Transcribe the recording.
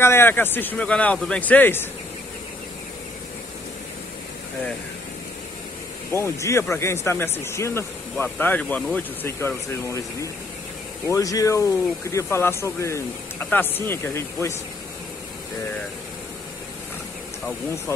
Galera que assiste o meu canal, tudo bem com vocês? Bom dia para quem está me assistindo, boa tarde, boa noite, não sei que hora vocês vão ver esse vídeo. Hoje eu queria falar sobre a tacinha que a gente pôs. Alguns